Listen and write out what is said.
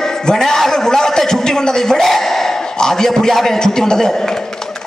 விநாயகர் உலகத்தை சுற்றி வந்ததை விட அது எப்படியாக சுற்றி வந்தது?